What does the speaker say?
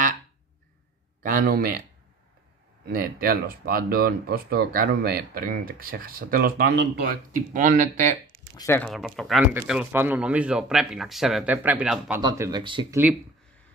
Κάνουμε, ναι, τέλος πάντων, πώς το κάνουμε πριν, το ξέχασα, τέλος πάντων το εκτυπώνετε, ξέχασα πώς το κάνετε, τέλος πάντων νομίζω πρέπει να ξέρετε, πρέπει να το πατάτε δεξί κλικ.